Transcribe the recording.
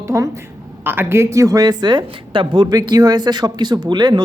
প্রথম আগে কি হয়েছে, তা পূর্বে কি হয়েছে সব কিছু ভুলে।